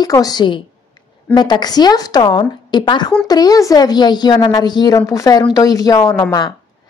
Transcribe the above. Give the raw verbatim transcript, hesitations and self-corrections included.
είκοσι. Μεταξύ αυτών υπάρχουν τρία ζεύγη Αγίων Αναργύρων που φέρουν το ίδιο όνομα.